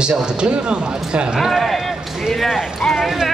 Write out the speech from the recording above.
Dezelfde kleur aan. Gaan we.